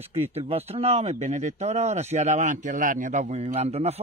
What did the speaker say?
Scritto il vostro nome, Benedetta Aurora, sia davanti all'arnia, dopo vi mando una foto.